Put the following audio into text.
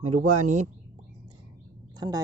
ไม่รู้ว่าอันนี้ ท่านใด